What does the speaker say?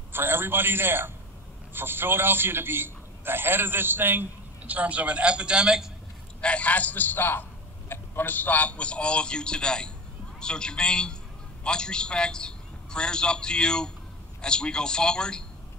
For everybody there, for Philadelphia to be the head of this thing in terms of an epidemic, that has to stop. And it's going to stop with all of you today. So, Jermaine, much respect, prayers up to you as we go forward.